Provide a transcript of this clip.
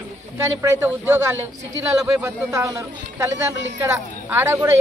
కానీ ఇప్పుడైతే ఉద్యోగాలు లేవు, సిటీలలో పోయి బతుకుతా ఉన్నారు తల్లిదండ్రులు. ఇక్కడ ఆడ కూడా.